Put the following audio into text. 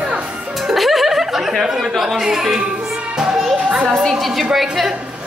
Be careful with that one, Wolfie. Sassy, did you break it?